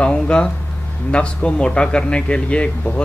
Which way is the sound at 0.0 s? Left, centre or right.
Centre.